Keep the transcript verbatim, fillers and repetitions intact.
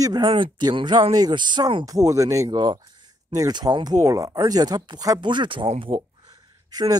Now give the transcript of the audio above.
基本上是顶上那个上铺的那个那个床铺了，而且它不还不是床铺，是那。